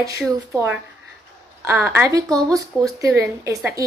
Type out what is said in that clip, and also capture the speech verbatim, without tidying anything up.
I choose for uh, Ivory Coast School student is an.